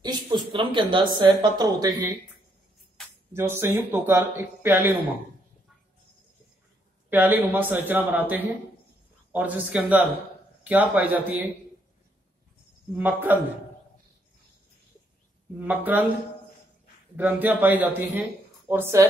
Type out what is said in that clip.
इस पुष्पक्रम के अंदर सहपत्र होते हैं जो संयुक्त होकर एक प्यालीनुमा संरचना बनाते हैं और जिसके अंदर क्या पाई जाती है, मकरंद ग्रंथियां पाई जाती हैं और सह।